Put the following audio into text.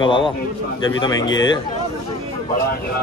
बाबा, जब भी तो महंगी है ये।